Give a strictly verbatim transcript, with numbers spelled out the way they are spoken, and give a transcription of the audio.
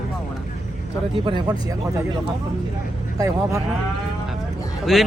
เจ้าหน้าที่เพิ่นให้คนเสียงเข้าใจอยู่หรอกครับเพิ่นใกล้หอพักเนาะ ครับพื้น